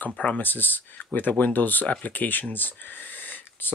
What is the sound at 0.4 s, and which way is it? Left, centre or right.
Speech, left.